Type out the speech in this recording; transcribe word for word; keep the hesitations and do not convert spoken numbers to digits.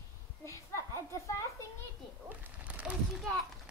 The, the first thing you do is you get